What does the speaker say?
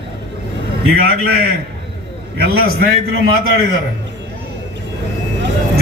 ಈಗಾಗಲೇ ಎಲ್ಲ ಸ್ನೇಹಿತರು ಮಾತಾಡಿದ್ದಾರೆ.